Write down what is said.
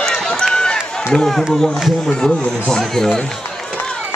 Miller's number 1, Cameron Williams on the carry.